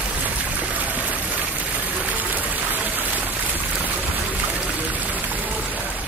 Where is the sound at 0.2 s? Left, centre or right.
Right.